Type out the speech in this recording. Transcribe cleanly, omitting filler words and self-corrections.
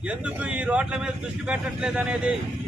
ఎందుకు ఈ రోడ్ల మీద దృష్టి పెట్టట్లేదు అనేది.